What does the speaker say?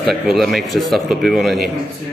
Tak podle mých představ to pivo není.